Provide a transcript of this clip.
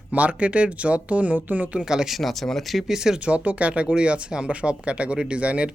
মার্কেটের যত নতুন নতুন কালেকশন আছে, মানে থ্রি পিসের যত ক্যাটাগরি আছে, আমরা সব ক্যাটাগরি ডিজাইনের।